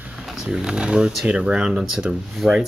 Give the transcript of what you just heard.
So you rotate around onto the right